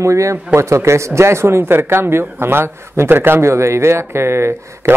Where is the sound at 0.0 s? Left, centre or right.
Right.